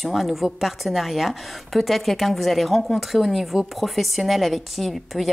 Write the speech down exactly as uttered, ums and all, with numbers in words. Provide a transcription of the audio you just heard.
Un nouveau partenariat, peut-être quelqu'un que vous allez rencontrer au niveau professionnel avec qui il peut y